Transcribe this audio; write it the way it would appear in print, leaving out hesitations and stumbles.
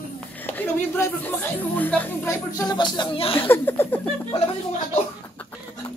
Tingnan mo yung driver kumakain ng mundak. Yung driver sa labas lang yan. Palabasin ko nga ito.